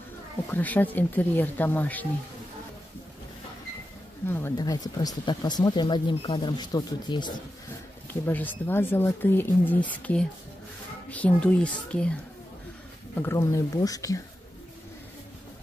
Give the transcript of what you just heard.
Украшать интерьер домашний. Ну вот, давайте просто так посмотрим одним кадром, что тут есть. Такие божества золотые, индийские, хиндуистские, огромные бошки.